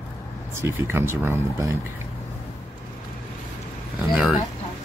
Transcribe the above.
Let's see if he comes around the bank. And there.